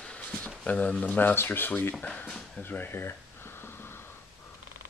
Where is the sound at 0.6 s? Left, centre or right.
Left.